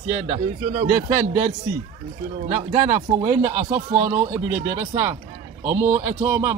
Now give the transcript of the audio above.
Da. They fɛn Dead Sea. Na Ghanafoɔ wei na asɔfoɔ no bebree bɛsa a wɔn ɛtɔn ma.